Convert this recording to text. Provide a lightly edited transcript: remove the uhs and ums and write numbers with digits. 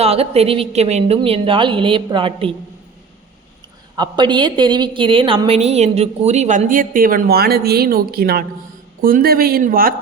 தெரிவிக்க வேண்டும் என்றாள் இளைய பிராட்டி. அப்படியே தெரிவிக்கிறேன் அம்மணி என்று கூறி வந்தியத்தேவன் வானதியை நோக்கினான். குந்தவையின்